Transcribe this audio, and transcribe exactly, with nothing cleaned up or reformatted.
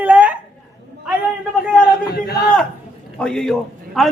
ஐயா, இந்த பக்கம் யாராவது இருக்கீங்களா? ஐயோ.